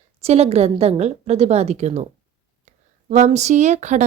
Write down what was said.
ചില ഗ്രന്ഥങ്ങൾ പ്രതിപാദിക്കുന്നു. വംശീയ.